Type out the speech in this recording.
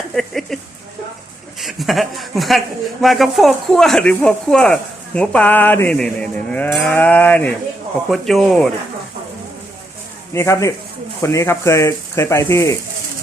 มากับพ่อครัวหรือพ่อครัวหัวปลานี่นี่นี่นี่นี่พ่อครัวโจ้ นี่ครับนี่คนนี้ครับเคยไปที่